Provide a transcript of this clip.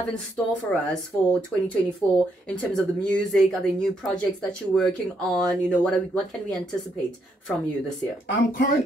In store for us for 2024 in terms of the music? Are there new projects that you're working on? You know, what can we anticipate from you this year? I'm currently